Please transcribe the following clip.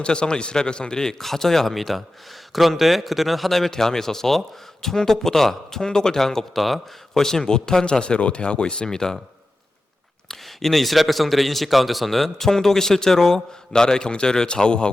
정체성을 이스라엘 백성들이 가져야 합니다. 그런데 그들은 하나님을 대함에 있어서 총독을 대하는 것보다 훨씬 못한 자세로 대하고 있습니다. 이는 이스라엘 백성들의 인식 가운데서는 총독이 실제로 나라의 경제를 좌우하고